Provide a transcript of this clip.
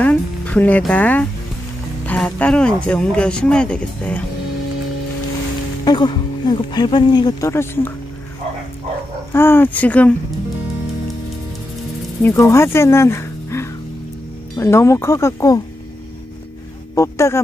분에다 다 따로 이제 옮겨 심어야 되겠어요. 아이고, 나 이거 밟았네. 이거 떨어진 거. 아, 지금 이거 화재는 너무 커갖고 뽑다가.